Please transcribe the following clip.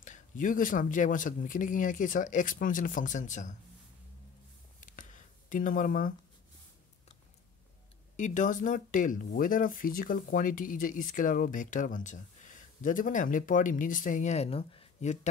यो इक्वेसन हामी डिराइभ गर्न सक्दैनौँ, किनकि यहाँ के छ? एक्सपोनेन्सियल फङ्सन छ। 3 नम्बरमा, it does not tell whether a physical quantity is a scalar or vector भन्छ। जति पनि हामीले पढ्यौँ नि, जस्तै यहाँ हेर्नु यो।